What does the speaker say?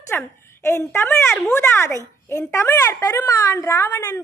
என் தமிழர் மூதாதை, என் தமிழர் பெருமான் ராவணன்.